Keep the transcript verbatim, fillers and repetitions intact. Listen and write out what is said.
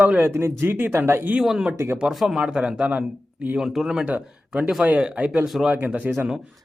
ಹೇಳ್ತೀನಿ, G T ತಂಡ ಈ ಒಂದು ಮಟ್ಟಿಗೆ ಪರ್ಫಾರ್ಮ್ ಮಾಡ್ತಾರೆ ಅಂತ ನಾನು ಈ ಒಂದು tournament twenty five I P L ಶುರು ಹಾಕಿಂತ ಸೀಸನ್ನು.